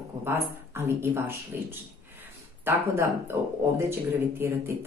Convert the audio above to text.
Oko vas, ali i vaš lični. Tako da ovde će gravitirati.